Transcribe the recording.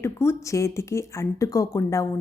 చేతికి అంటుకోకుండా.